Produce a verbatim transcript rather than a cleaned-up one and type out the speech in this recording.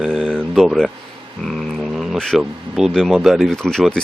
Добре. М, Ну що, будемо далі відкручувати.